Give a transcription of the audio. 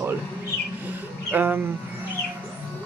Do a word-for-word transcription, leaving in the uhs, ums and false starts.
Toll. Ähm.